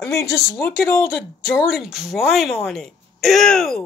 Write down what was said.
I mean, just look at all the dirt and grime on it. Ew!